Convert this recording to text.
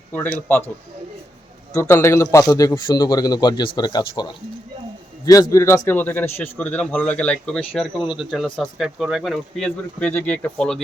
পুরোটা কিন্তু পাথর, টোটালটা কিন্তু পাথর দিয়ে খুব সুন্দর করে কিন্তু গর্জিয়াস করে কাজ করা। ভিউয়ার্স, ভিডিওটা আজকের মতো এখানে শেষ করে দিলাম। ভালো লাগে লাইক করবেন, শেয়ার করুন, নতুন চ্যানেল সাবস্ক্রাইব করে রাখবেন এবং ফেসবুক পেজে গিয়ে একটা ফলো দিয়ে।